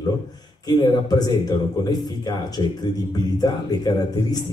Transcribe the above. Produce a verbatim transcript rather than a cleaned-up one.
Che ne rappresentano con efficacia e credibilità le caratteristiche.